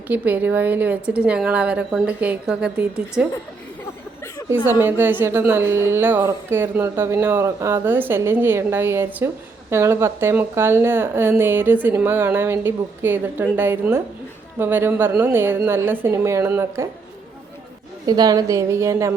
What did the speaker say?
പെരുവഴിയിൽ വെച്ചിട്ട് ഞങ്ങൾ അവരെ കൊണ്ട് കേക്കൊക്കെ തീറ്റിച്ചു. ഈ സമയത്ത് ചേട്ടൻ നല്ല ഉറക്കമായിരുന്നു കേട്ടോ. പിന്നെ അത് ശല്യം ചെയ്യണ്ട വിചാരിച്ചു. ഞങ്ങൾ 10:45 നേര് സിനിമ കാണാൻ വേണ്ടി ബുക്ക് ചെയ്തിട്ടുണ്ടായിരുന്നു. അപ്പോൾ വരും പറഞ്ഞു നേര് നല്ല സിനിമയാണെന്നൊക്കെ. ഇതാണ് ദേവികേന്റെ.